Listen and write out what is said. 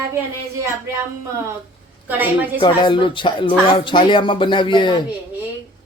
અને જે આપણે આમ કડાઈમાં જે કડાયેલું લોયા છાલિયામાં બનાવીએ. બનાવીએ એ.